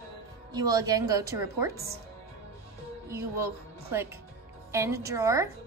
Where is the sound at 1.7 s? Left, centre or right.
Right.